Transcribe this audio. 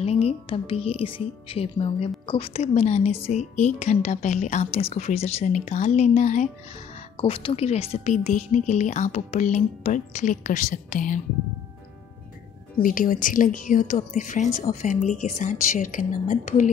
लेंगे तब भी ये इसी शेप में होंगे। कोफ्ते बनाने से 1 घंटा पहले आपने इसको फ्रीज़र से निकाल लेना है। कोफ्तों की रेसिपी देखने के लिए आप ऊपर लिंक पर क्लिक कर सकते हैं। वीडियो अच्छी लगी हो तो अपने फ्रेंड्स और फैमिली के साथ शेयर करना मत भूलिए।